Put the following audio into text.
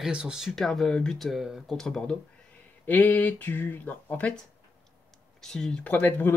Son superbe but contre Bordeaux. Et tu. Non, en fait, si tu pourrais mettre Bruno.